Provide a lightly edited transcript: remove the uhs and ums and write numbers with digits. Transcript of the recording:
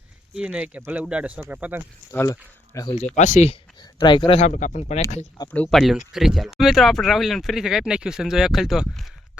એ નહીં કે ભલે ઉડાડે છોકરા પતંગ. તો હાલો, રાહુલ જો પાછી ટ્રાય કરે છે આપણે કાપણ, પણ એક આપણે ઉપાડી લેવાનું ફરીથી. હાલો મિત્રો, આપણે રાહુલને ફરીથી કાપી નાખ્યું છે. જો એક તો.